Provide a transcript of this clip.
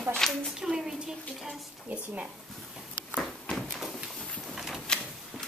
Questions? Can we retake the test? Yes, you may.